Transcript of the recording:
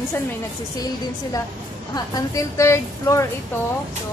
Minsan may nagsisale din sila. Until third floor ito. So,